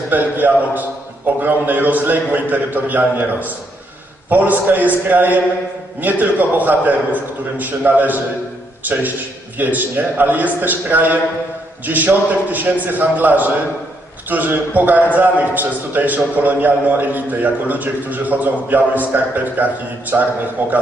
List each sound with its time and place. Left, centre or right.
0.1 s a man's voice: right